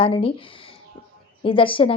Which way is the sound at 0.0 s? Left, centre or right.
Left.